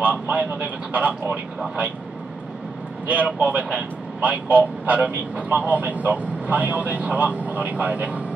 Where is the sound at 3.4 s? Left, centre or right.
Right.